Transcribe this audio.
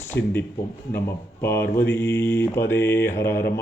சிந்திப்போம். நம பார்வதி பதே. ஹர ஹர.